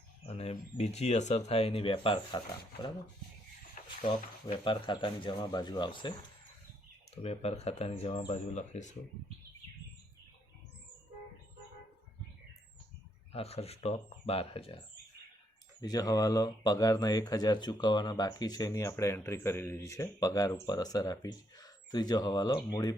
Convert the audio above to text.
અને બીજી અસર થાય એની વેપાર ખાતા, બરાબર? સ્ટોક વેપાર ખાતાની જમા બાજુ આવશે, તો વેપાર ખાતાની જમા બાજુ લખીશું. આખર સ્ટોક 12,000. બીજો હવાલો, પગારના 1,000 ચૂકવવાના બાકી છે, એની આપણે એન્ટ્રી કરી દીધી છે, પગાર ઉપર અસર આપી. ત્રીજો હવાલો, મૂડી.